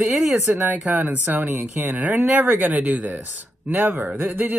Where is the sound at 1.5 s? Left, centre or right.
Right.